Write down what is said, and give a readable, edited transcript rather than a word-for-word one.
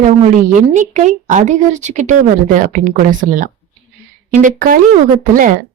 அவங்களுடைய எண்ணிக்கை அதிகரிச்சுக்கிட்டே வருது அப்படின்னு கூட சொல்லலாம். இந்த கலியுகத்துல